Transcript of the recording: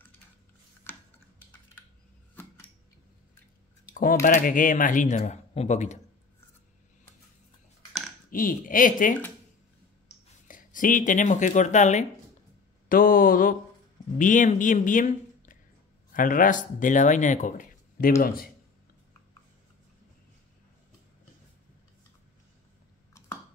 Como para que quede más lindo, ¿no? Un poquito. Y este, sí, tenemos que cortarle todo bien, bien, bien al ras de la vaina de cobre, de bronce.